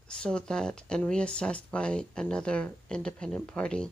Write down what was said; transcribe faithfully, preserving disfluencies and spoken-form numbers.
so that and reassessed by another independent party.